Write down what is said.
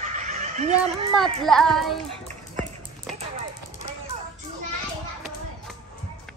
Nhắm mắt lại.